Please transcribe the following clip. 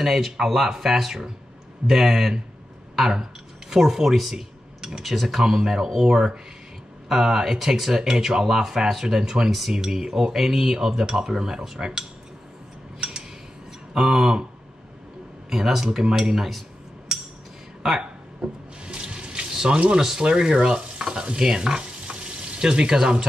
An edge a lot faster than, I don't know, 440C, which is a common metal, or it takes an edge a lot faster than 20CV or any of the popular metals, right? And that's looking mighty nice. All right, so I'm going to slurry her up again, just because I'm